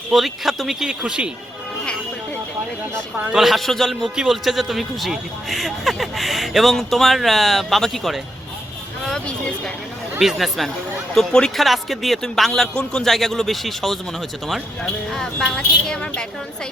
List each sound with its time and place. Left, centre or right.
0.1 s a man's voice: centre
3.3 s a man's voice: centre
15.1 s speech: centre